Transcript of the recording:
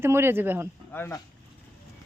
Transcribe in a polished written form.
মরে যাবে এখন। আর না।